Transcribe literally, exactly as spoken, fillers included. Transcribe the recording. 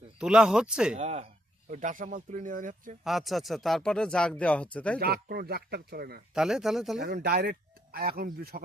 তোলা হচ্ছে? হ্যাঁ, ওই ডাসা মাল তুলে নেওয়া হচ্ছে। আচ্ছা আচ্ছা, তারপরে জাগ দেওয়া হচ্ছে, তাই তো? জাক কোনো জাক টাক চলে না। তাহলে তাহলে তাহলে এখন ডাইরেক্ট এখন সকাল।